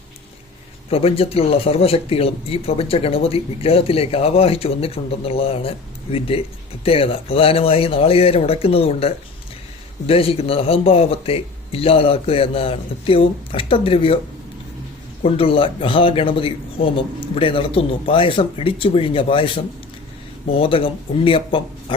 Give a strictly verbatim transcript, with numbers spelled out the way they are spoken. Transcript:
പ്രപഞ്ചത്തിലുള്ള സർവ്വശക്തികളും ഈ പ്രപഞ്ച ഗണപതി വിഗ്രഹത്തിലേക്ക് ആവാഹിച്ചു വന്നിട്ടുണ്ടെന്നുള്ളതാണ് ഇതിന്റെ പ്രത്യേകത. പ്രധാനമായും നാളികേരം ഉടയ്ക്കുന്നതുകൊണ്ട് ഉദ്ദേശിക്കുന്നത് അഹംഭാവത്തെ ഇല്ലാതാക്കുക എന്നതാണ്. നിത്യവും അഷ്ടദ്രവ്യ കൊണ്ടുള്ള മഹാഗണപതി ഹോമം ഇവിടെ നടത്തുന്നു. പായസം, ഇടിച്ചു പിഴിഞ്ഞ പായസം, മോദകം, ഉണ്ണിയപ്പം.